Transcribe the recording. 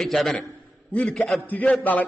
Xijaabana wiilka abtigeed dhalay.